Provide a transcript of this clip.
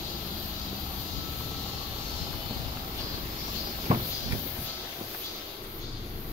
(no speech)